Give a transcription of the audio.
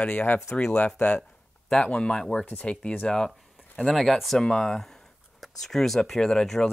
I have three left. That one might work to take these out. And then I got some screws up here that I drilled.